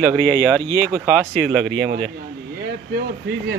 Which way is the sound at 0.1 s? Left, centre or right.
Centre.